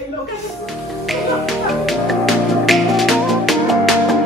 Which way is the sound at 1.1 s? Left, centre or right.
Centre.